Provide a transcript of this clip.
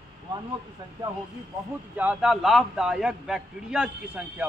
जीवाणुओं की संख्या होगी, बहुत ज़्यादा लाभदायक बैक्टीरिया की संख्या।